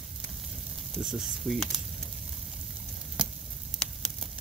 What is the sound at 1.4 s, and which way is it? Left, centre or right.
Speech, centre.